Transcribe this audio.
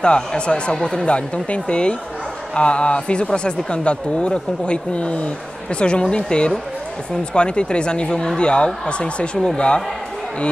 Essa oportunidade. Então tentei, fiz o processo de candidatura, concorri com pessoas do mundo inteiro. Eu fui um dos 43 a nível mundial, passei em sexto lugar.